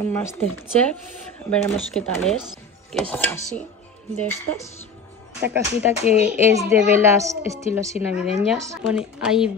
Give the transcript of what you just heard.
MasterChef, veremos qué tal es, que es así, de estas. Esta cajita que es de velas estilo así navideñas. Pone ahí.